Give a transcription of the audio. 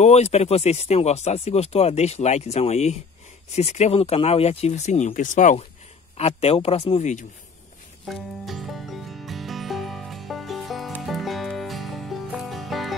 Hoje, espero que vocês tenham gostado. Se gostou, deixa o likezão aí. Se inscreva no canal e ative o sininho. Pessoal, até o próximo vídeo.